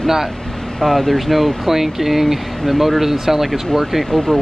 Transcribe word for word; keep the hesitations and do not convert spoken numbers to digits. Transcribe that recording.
Not, uh, there's no clanking. The motor doesn't sound like it's working, over.